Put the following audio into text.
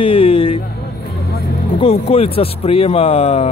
Kako okolica sprejema?